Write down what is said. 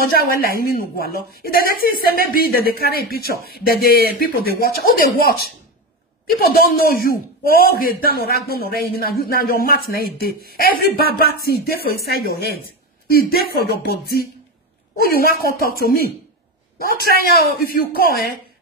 Oja well like me no gwalo. If they think say maybe that they carry a picture that the people they watch. Oh, they watch. People don't know you. Oh, get down or now your mat na e dey. Every baba thing dey for inside your head. E dey for your body. Who you want come talk to me? Don't try now. If you call, eh?